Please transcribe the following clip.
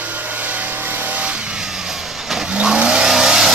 (no speech)